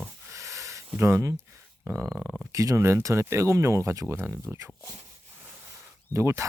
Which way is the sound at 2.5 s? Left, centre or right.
Right.